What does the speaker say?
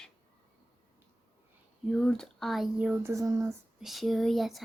Yurt ay yıldızımız ışığı yeter.